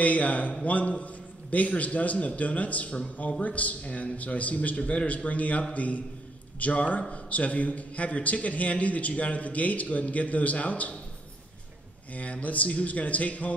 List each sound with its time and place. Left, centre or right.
0.0 s a man's voice: left
12.1 s a man's voice: left